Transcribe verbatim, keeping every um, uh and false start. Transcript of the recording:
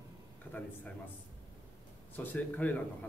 方に伝えます。そして彼らの